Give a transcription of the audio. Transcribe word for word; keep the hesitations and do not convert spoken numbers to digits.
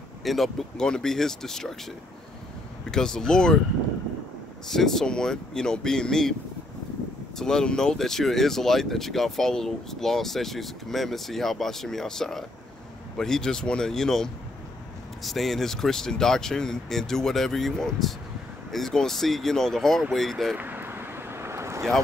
End up going to be his destruction. Because the Lord sent someone, you know, being me, to let him know that you're an Israelite, that you got to follow those laws, statutes, and commandments of Yahweh Shem Yahshua. But he just want to, you know, stay in his Christian doctrine and, and do whatever he wants. And he's gonna see, you know, the hard way that Yahweh.